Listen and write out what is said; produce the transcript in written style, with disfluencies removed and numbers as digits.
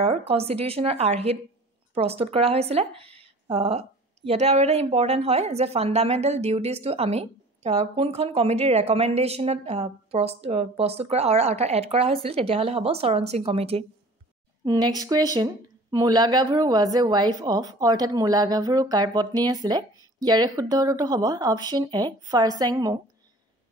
কনষ্টিটিউশ্যনৰ আৰ্হিত প্ৰস্তুত কৰা হৈছিলে। ইয়াতে আৰু এটা ইম্পৰ্টেণ্ট হয় যে ফাণ্ডামেণ্টেল ডিউটিজটো আমি কোনখন কমিটিৰ ৰেকমেণ্ডেশ্যনত প্ৰস্তুত কৰা অৰ্থাৎ এড কৰা হৈছিল, তেতিয়াহ'লে হ'ব Charan Singh committee. Next question, Mula Gabharu was a wife of, অৰ্থাৎ মূলা গাভৰু কাৰ পত্নী আছিলে? ইয়াৰে শুদ্ধ উত্তৰটো হ'ব অপশ্যন এ, ফাৰচেংমুং।